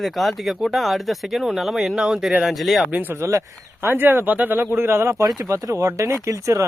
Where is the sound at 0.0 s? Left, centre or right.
Centre.